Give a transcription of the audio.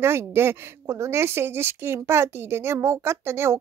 ないんで、このね、政治資金パーティーでね、儲かったね、お